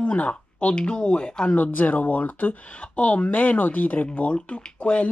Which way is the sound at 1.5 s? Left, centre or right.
Left.